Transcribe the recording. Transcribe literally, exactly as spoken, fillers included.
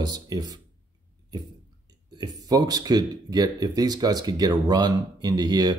If, if, if folks could get, if these guys could get a run into here.